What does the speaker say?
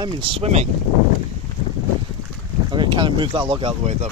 I'm in swimming. I'm going to kind of move that log out of the way though.